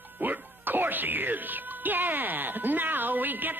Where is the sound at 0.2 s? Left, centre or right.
Right.